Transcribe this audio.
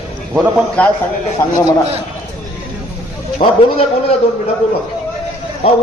हो ना, पण काय सांगितलं सांग ना म्हणा. हा, बोलू द्या, बोलू द्या, 2 मिनिटं बोलू. हा.